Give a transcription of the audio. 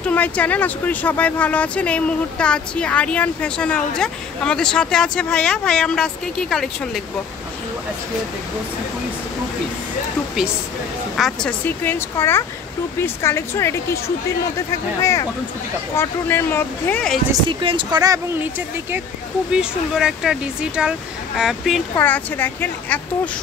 To my channel. আশা করি সবাই ভালো আছেন। এই মুহূর্তে আছি আরিয়ান ফ্যাশন হাউসে। আমাদের সাথে আছে ভাইয়া। ভাইয়া, আমরা আজকে কি কালেকশন দেখব? আজকে দেখব sequence two piece. Two piece. আচ্ছা, সিকোয়েন্স করা two piece collection. এটা কি সুতির মধ্যে থাকবে ভাইয়া? কটন সুতি কাপড়। কটনের মধ্যে এই যে সিকোয়েন্স করা এবং নিচের দিকে খুবই সুন্দর একটা ডিজিটাল প্রিন্ট করা আছে। দেখেন এত।